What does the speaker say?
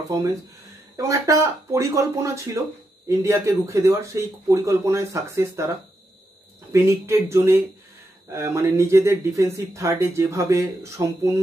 Performance এবং একটা পরিকল্পনা ছিল ইন্ডিয়াকে রুখে দেওয়ার, সেই পরিকল্পনায় সাকসেস তারা। পেনিট্রেট জোনে মানে নিজেদের ডিফেন্সিভ থার্ডে যেভাবে সম্পূর্ণ।